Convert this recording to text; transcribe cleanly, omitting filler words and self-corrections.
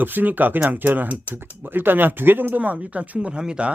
없으니까 그냥 저는 일단 한 두 개 정도만 일단 충분합니다.